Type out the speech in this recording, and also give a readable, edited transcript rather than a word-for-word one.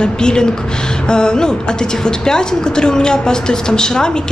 Пилинг, ну, от этих вот пятен, которые у меня остаются, там шрамики.